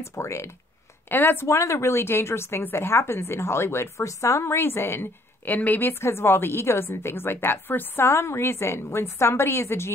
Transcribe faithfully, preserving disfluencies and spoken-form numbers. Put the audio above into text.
Transported. And that's one of the really dangerous things that happens in Hollywood. For some reason, and maybe it's because of all the egos and things like that, for some reason, when somebody is a genius,